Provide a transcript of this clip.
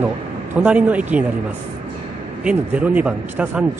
の隣の駅になります。N02 番北三条。